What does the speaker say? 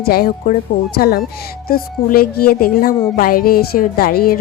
যাই হোক করে পৌঁছালাম। তো স্কুলে গিয়ে দেখলাম ও বাইরে এসে দাঁড়িয়ে।